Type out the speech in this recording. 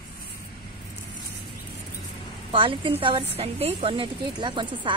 Polythene covers కంటే కొన్నిటికి ఇట్లా కొంచెం.